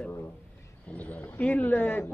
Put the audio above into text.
Il